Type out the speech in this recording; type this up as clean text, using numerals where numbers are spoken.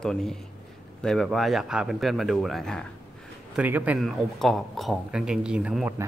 ตัวนี้ เลยแบบว่าอยากพาเพื่อนๆมาดูหน่อยฮะ ตัวนี้ก็เป็นองค์ประกอบของกางเกงยีนทั้งหมดนะ